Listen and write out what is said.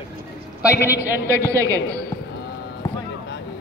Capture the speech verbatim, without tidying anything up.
five minutes and thirty seconds.